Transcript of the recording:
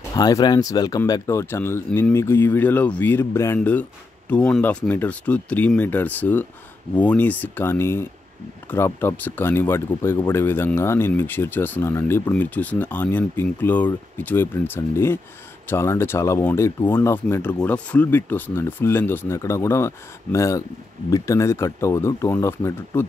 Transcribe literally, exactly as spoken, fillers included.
Hi friends, welcome back to our channel. నేను మీకు ఈ వీడియోలో వీర్ brand two and half meters to three meters ఓనీస్ కానీ క్రాప్ టాప్స్ కానీ వాటికి ఉపయోగపడే విధంగా నేను మీకు షేర్ చేస్తున్నానండి. ఇప్పుడు మీరు చూస్తుంది ఆనియన్ పింక్లో పిచ్చివై ప్రింట్స్ అండి. చాలా అంటే చాలా బాగుంటాయి. Two and half metre కూడా ఫుల్ బిట్ వస్తుందండి, ఫుల్ లెంత్ వస్తుంది. ఎక్కడ కూడా బిట్ అనేది కట్ అవ్వదు. Two and half meter to.